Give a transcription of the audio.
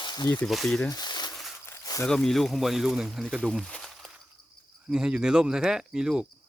20กว่าปีแล้วนะ แล้วก็มีลูกข้างบนอีกลูกหนึ่งอันนี้ก็ดุม นี่ให้อยู่ในร่มแท้ๆมีลูก